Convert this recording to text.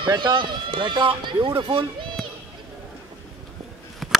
Better, better, beautiful.